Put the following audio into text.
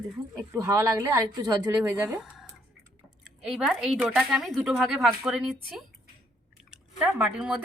দেখুন একটু হাওয়া লাগলে আর একটু ঝরঝরে হয়ে যাবে। এইবার এই ডোটাকে আমি দুটো ভাগে ভাগ করে নিচ্ছি। একটা বাটির মধ্যে।